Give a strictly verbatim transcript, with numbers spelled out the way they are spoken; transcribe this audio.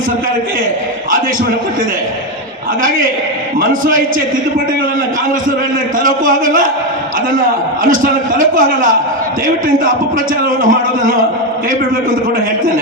ಸರ್ಕಾರಕ್ಕೆ ಆದೇಶವನ್ನು ಕೊಟ್ಟಿದೆ. ಹಾಗಾಗಿ ಮನಸ್ಸು ಇಚ್ಛೆ ತಿದ್ದುಪಡಿಗಳನ್ನು ಕಾಂಗ್ರೆಸ್ ಅವರು ಹೇಳಿದಾಗ ತರೋಕ್ಕೂ ಆಗಲ್ಲ, ಅದನ್ನ ಅನುಷ್ಠಾನಕ್ಕೆ ತರಕ್ಕೂ ಆಗಲ್ಲ. ದಯವಿಟ್ಟು ಇಂಥ ಅಪಪ್ರಚಾರವನ್ನು ಮಾಡೋದನ್ನು ಕೈ ಬಿಡಬೇಕು ಅಂತ ಕೂಡ ಹೇಳ್ತೇನೆ.